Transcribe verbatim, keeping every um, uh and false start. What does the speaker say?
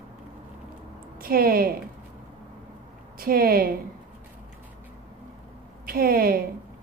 K, K, K.